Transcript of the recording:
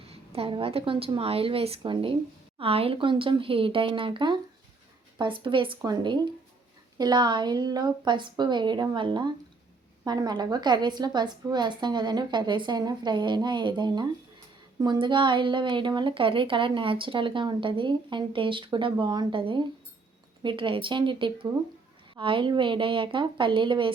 తర్వాత కొంచెం ఆయిల్ వేసుకోండి. ఆయిల్ కొంచెం హీట్ అయినాక పసుపు వేసుకోండి. ఇలా ఆయిల్లో పసుపు వేయడం వల్ల, మనం ఎలాగో కర్రీస్లో పసుపు వేస్తాం కదండి, కర్రీస్ అయినా ఫ్రై అయినా ఏదైనా, ముందుగా ఆయిల్లో వేయడం వల్ల కర్రీ కలర్ న్యాచురల్గా ఉంటుంది అండ్ టేస్ట్ కూడా బాగుంటుంది. మీరు ట్రై చేయండి టిప్పు. ఆయిల్ వేడయ్యాక పల్లీలు.